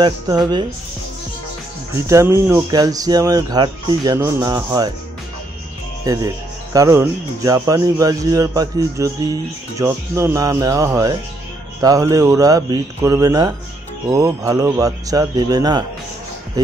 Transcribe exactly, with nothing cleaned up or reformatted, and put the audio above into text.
রাখতে হবে ভিটামিন ও ক্যালসিয়ামের ঘাটতি যেন না হয় এদের, কারণ জাপানি বাজরিগার পাখি যদি যত্ন না নেওয়া হয় তাহলে ওরা ব্রিড করবে না ও ভালো বাচ্চা দেবে না।